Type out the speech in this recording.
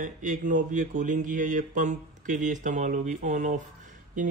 एक नॉब ये कूलिंग की है, ये पंप के लिए इस्तेमाल होगी, ऑन ऑफ। यानी।